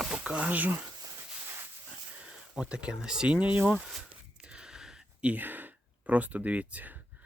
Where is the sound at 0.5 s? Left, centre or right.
Right.